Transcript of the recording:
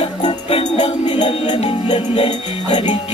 Kupenda milele milele hadi.